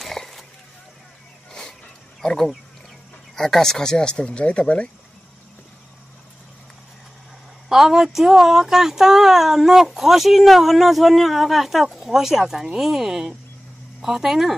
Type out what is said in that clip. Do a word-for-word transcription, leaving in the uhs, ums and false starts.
अर्को आकाश खसे जस्तो हुन्छ है तपाईँलाई? अब त्यो आकाश त नखसी न नछोड्ने आकाश त खसिहाल्छ नि, खस्दैन।